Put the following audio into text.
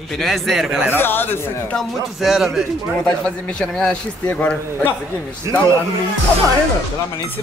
Pneu é zero, galera. Viado, isso aqui tá muito zero, velho. Tenho vontade de fazer mexer na minha XT agora. Olha isso aqui, minha XT. Não, nunca mais, mano. Pelo amor, nem se